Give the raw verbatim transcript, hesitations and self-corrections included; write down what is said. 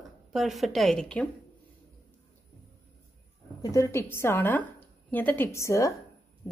Perfect ആയിരിക്കും. ഇതൊരു ടിപ്സാണ്. ഇങ്ങനത്തെ ടിപ്സ്.